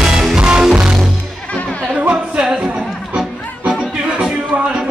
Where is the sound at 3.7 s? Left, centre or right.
Right.